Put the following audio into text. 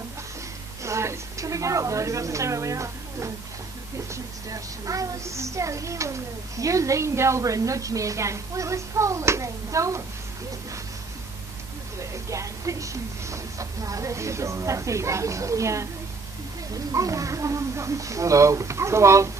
Right, can we get up though? Do we have to stay where we are? I was still, you were moving. You leaned over and nudged me again. Well, it was Paul that leaned. Don't. Do it again. Right, let's get this settee back. Yeah. Hello. Come on.